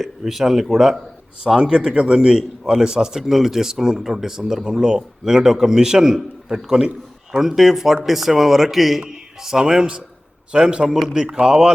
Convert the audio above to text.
విషయాల్ని కూడా సాంకేతికతని వాళ్ళ శాస్త్రజ్ఞులు చేసుకున్నటువంటి సందర్భంలో, ఎందుకంటే ఒక మిషన్ పెట్టుకొని 2047 వరకు స్వయం సమృద్ధి కావాలి.